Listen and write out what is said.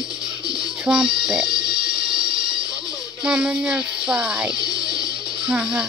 Trumpet. Mama number 5. Haha.